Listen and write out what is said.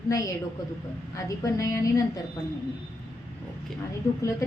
नाही आहे डोकं दुखत, आधी पण नाही आणि नंतर पण नाही. ओके. आणि दुखलं तर.